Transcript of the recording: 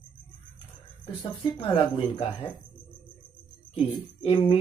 तो सबसे पहला गुण इनका है कि ये।